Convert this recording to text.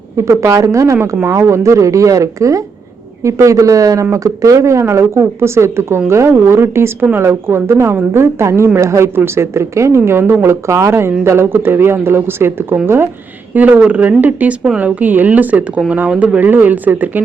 இப்போ பாருங்கள், நமக்கு மாவு வந்து ரெடியாக இருக்குது. இப்போ இதில் நமக்கு தேவையான அளவுக்கு உப்பு சேர்த்துக்கோங்க. 1 டீஸ்பூன் அளவுக்கு வந்து நான் வந்து தனி மிளகாய் தூள் சேர்த்துருக்கேன். நீங்கள் வந்து உங்களுக்கு காரம் எந்த அளவுக்கு தேவையோ அந்த அளவுக்கு சேர்த்துக்கோங்க. இதில் ஒரு 2 டீஸ்பூன் அளவுக்கு எள்ளு சேர்த்துக்கோங்க. நான் வந்து வெள்ளை எள் சேர்த்துருக்கேன்.